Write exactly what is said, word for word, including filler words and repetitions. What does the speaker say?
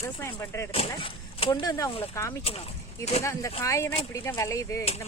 விவசாயம் பண்ற இடத்துல கொண்டு வந்து அவங்கள காமிக்கணும். இதுதான் இந்த காயெல்லாம் இப்படிதான் விளையுது, இந்த.